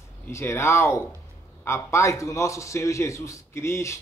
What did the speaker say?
Em geral, a paz do nosso Senhor Jesus Cristo.